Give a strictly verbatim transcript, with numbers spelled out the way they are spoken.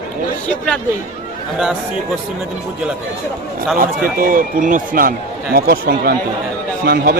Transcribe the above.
শিপ্রা দে। আমরা আসছি পশ্চিম মেদিনীপুর জেলা থেকে, শালবনী। আজকে তো পূর্ণ স্নান, মকর সংক্রান্তি স্নান হবে।